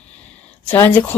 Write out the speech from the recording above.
자, 이제.